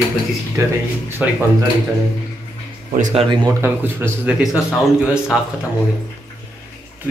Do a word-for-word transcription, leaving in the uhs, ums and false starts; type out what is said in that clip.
ये पच्चीस लीटर है, सॉरी पंद्रह लीटर है। और इसका रिमोट का भी कुछ प्रोसेस देखिए, इसका साउंड जो है साफ ख़त्म हो गया। तो।